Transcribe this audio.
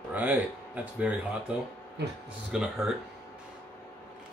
Right, that's very hot though. This is gonna hurt.